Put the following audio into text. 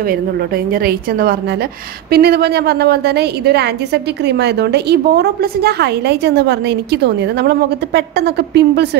വരുന്നുള്ളൂ കേട്ടോ ഇതിന്റെ റേറ്റ് എന്ന് പറഞ്ഞാൽ. പിന്നെ ഇതുപോലെ ഞാൻ പറഞ്ഞ പോലെ തന്നെ ഇതൊരു ആൻറ്റിസെപ്റ്റിക് ക്രീം ആയതുകൊണ്ട് ഈ ബോറോപ്ലസിന്റെ ഹൈലൈറ്റ് എന്ന് പറഞ്ഞാൽ എനിക്ക് തോന്നിയത് നമ്മുടെ മുഖത്ത് പെട്ടെന്നൊക്കെ പിമ്പിൾസ്.